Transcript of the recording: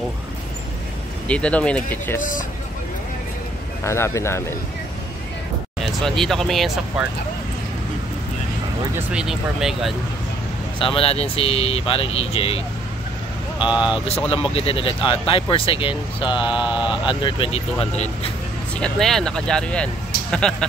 Dito daw may nagche-chess. Hanapin namin. Ayan, so andito kami ngayon sa park. We're just waiting for Megan. Sama natin si parang EJ. Gusto ko lang magitin ulit. Tie for second sa under 2200. Sikat na yan, nakadyaryo yan.